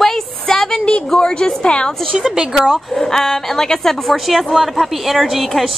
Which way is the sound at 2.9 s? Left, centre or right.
Centre.